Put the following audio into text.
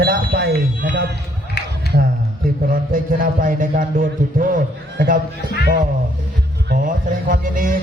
ชนะไปนะครับ ทีมกรอนเพชรชนะไปในการดวลจุดโทษนะครับ ก็ ขอแสดงความยินดี